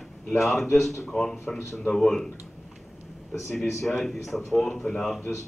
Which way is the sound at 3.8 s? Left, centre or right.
Centre.